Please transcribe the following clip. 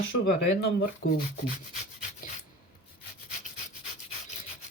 Нашу варену морковку.